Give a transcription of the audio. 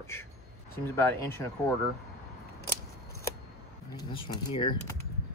Seems about 1.25 inches. All right, this one here.